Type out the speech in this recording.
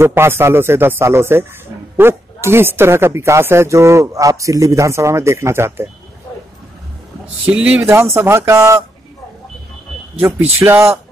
जो 5 सालों से 10 सालों से, वो किस तरह का विकास है जो आप सिल्ली विधानसभा में देखना चाहते हैं? सिल्ली विधानसभा का जो पिछड़ा